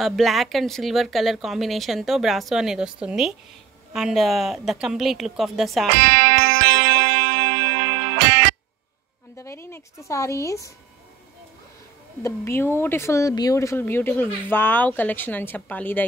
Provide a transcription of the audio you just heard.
Black and silver colour కాంబినేషన్తో brasso అనేది వస్తుంది. And the complete look of the saree. And the very next saree is the beautiful beautiful beautiful wow collection అని చెప్పాలి. ఇది.